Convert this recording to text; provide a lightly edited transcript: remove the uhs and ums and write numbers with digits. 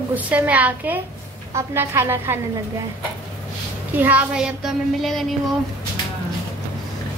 गुस्से में आके अपना खाना खाने लग गए कि हाँ भाई अब तो हमें मिलेगा नहीं वो।